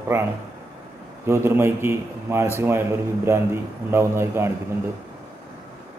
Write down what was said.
ഡോക്ടറാണ്. ജ്യോതിർമയിക്ക് മാനസികമായുള്ളൊരു വിഭ്രാന്തി ഉണ്ടാവുന്നതായി കാണിക്കുന്നുണ്ട്.